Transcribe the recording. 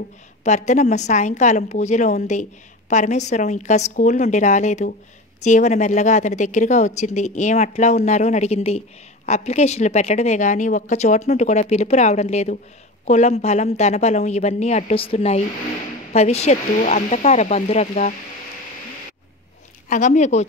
వర్ధనమ్మ సాయంకాలం పూజలో ఉంది. పరమేశ్వరం ఇంకా స్కూల్ నుండి రాలేదు. జీవన మెల్లగా అతని దగ్గరగా వచ్చింది. ఏం అట్లా ఉన్నారో అని అడిగింది. అప్లికేషన్లు పెట్టడమే గాని ఒక్క చోట నుండి కూడా పిలుపు రావడం లేదు. కులం, బలం, ధనబలం ఇవన్నీ అడ్డొస్తున్నాయి. భవిష్యత్తు అంధకార బంధురంగా అగమ్యగోచ.